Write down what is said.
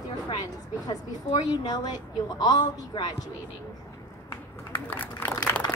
Your friends, because before you know it, you'll all be graduating.